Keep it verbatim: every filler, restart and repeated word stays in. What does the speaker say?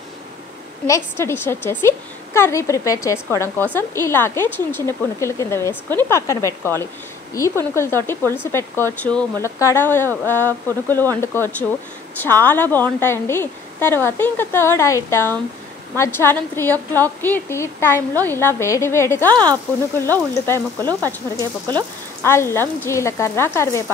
Next dish వచ్చేసి curry prepare చేసుకోవడం కోసం ఇలాగే చిన్న చిన్న పునుకుల కింద వేసుకుని పక్కన పెట్టుకోవాలి. ఈ పునుకులతోటి పులుసు పెట్టుకోవచ్చు, ములక్కాడ పునుకులు వండుకోవచ్చు, చాలా బాగుంటాయండి. తర్వాత ఇంకా థర్డ్ ఐటమ్ మధ్యాహ్నం త్రీ ఓ క్లాక్కి టీ టైంలో ఇలా వేడివేడిగా పునుకుల్లో ఉల్లిపాయ ముక్కలు, పచ్చిమిరపకాయ ముక్కలు, అల్లం, జీలకర్ర, కరివేపాకు.